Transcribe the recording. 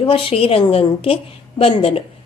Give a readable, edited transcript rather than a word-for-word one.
ಶ್ರೀರಂಗಕ್ಕೆ ಬಂದನು.